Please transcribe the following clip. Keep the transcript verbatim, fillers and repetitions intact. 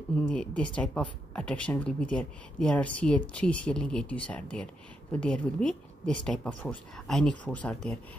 This type of attraction will be there. There are C L, three C L negatives are there. So there will be this type of force, ionic force are there.